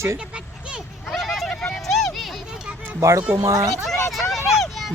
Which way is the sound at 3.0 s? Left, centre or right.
Right.